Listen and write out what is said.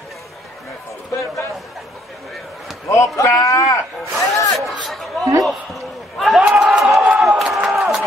Lopta!